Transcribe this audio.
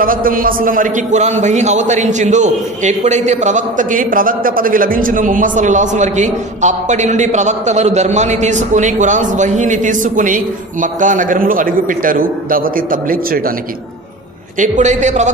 ప్రవక్త ముహమ్మద్ సల్లల్లాహు వారికి ఖురాన్ వహీ అవతరించిందో, ఎప్పుడైతే ప్రవక్తకి ప్రవక్త పదవి లభించిందో ముహమ్మద్ సల్లల్లాహు అలైహి వారికి, అప్పటి నుండి ప్రవక్త వారు ధర్మాన్ని తీసుకుని ఖురాన్ వహీని తీసుకుని మక్కా నగరంలో అడుగుపెట్టారు దావతి తబ్లీగ్ చేయడానికి. ఎప్పుడైతే ప్రవక్త